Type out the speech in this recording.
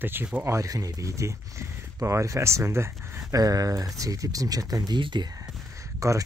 Ki, bu Arifin evi idi. Bu Arif əslində şeydi, bizim kənddən deyildi. Qara.